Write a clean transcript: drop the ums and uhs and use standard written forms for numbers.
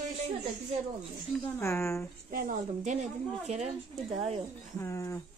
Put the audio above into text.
Pişiyor da güzel olmuyor. Ha, Ben aldım, denedim bir kere, bir daha yok. Ha.